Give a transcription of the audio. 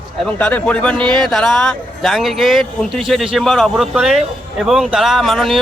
এবং তাদের পরিবার নিয়ে তারা জাহাঙ্গীর গেট 29শে ডিসেম্বর অবরোধ করে এবং তারা মাননীয়।